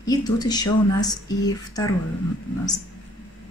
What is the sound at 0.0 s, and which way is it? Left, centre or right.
Speech, centre.